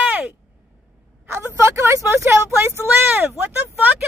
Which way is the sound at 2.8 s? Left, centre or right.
Right.